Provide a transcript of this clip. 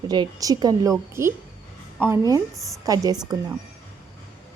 Red చికెన్లోకి onions cut చేసుకుందాం.